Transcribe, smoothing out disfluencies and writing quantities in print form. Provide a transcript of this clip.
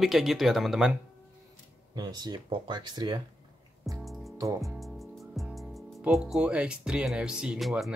Kayak gitu ya teman-teman. Nih si Poco X3 ya. Tuh. Poco X3 NFC ini warna.